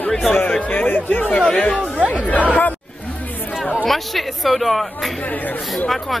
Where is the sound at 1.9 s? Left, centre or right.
Right.